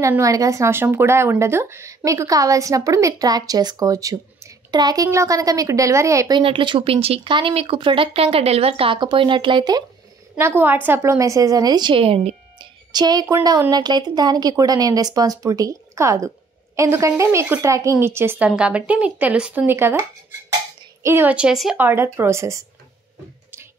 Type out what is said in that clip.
నన్ను అడగాల్సిన అవసరం కూడా ఉండదు. మీకు కావాల్సినప్పుడు మీరు ట్రాక్ చేసుకోవచ్చు. ట్రాకింగ్లో కనుక మీకు డెలివరీ అయిపోయినట్లు చూపించి కానీ మీకు ప్రొడక్ట్ కనుక డెలివరీ కాకపోయినట్లయితే నాకు వాట్సాప్లో మెసేజ్ అనేది చేయండి. చేయకుండా ఉన్నట్లయితే దానికి కూడా నేను రెస్పాన్సిబిలిటీ కాదు, ఎందుకంటే మీకు ట్రాకింగ్ ఇచ్చేస్తాను కాబట్టి మీకు తెలుస్తుంది కదా. ఇది వచ్చేసి ఆర్డర్ ప్రాసెస్.